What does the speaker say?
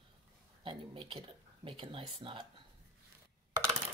And you make a nice knot.